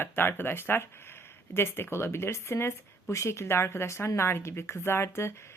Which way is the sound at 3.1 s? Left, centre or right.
Left.